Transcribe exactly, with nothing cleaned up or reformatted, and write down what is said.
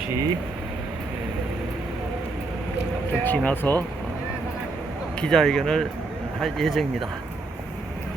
시 좀 지나서 기자회견을 할 예정입니다.